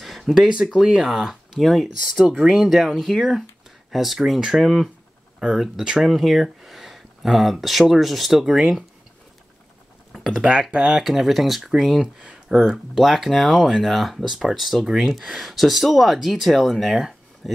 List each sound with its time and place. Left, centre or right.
0.0 s a sound: centre
0.7 s speech: centre
1.6 s speech: centre
3.0 s speech: centre
10.1 s computer keyboard: centre
10.4 s speech: centre